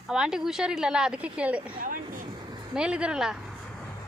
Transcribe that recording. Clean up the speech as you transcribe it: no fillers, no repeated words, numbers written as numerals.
ಆ ಆಂಟಿಗೆ ಹುಷಾರಿಲ್ಲಲ್ಲ, ಅದಕ್ಕೆ ಕೇಳಿದೆ. ಮೇಲಿದ್ರಲ್ಲ.